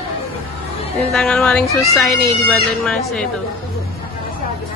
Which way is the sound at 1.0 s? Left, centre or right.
Centre.